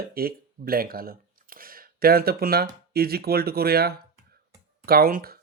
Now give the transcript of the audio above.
एक ब्लँक आलं. त्यानंतर पुन्हा is equal to करूया काउंट.